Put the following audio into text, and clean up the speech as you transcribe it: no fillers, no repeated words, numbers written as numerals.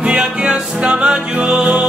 De aquí hasta mayo.